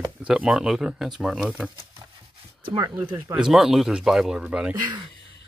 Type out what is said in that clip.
Is that Martin Luther? That's Martin Luther. It's Martin Luther's Bible. It's Martin Luther's Bible, everybody.